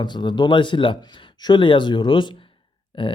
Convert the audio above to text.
Dolayısıyla şöyle yazıyoruz.